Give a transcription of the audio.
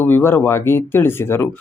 ವಿವರವಾಗಿ ತಿಳಿಸಿದರು.